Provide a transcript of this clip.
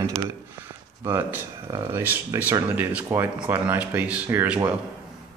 Into it, but they certainly did. It's quite a nice piece here as well.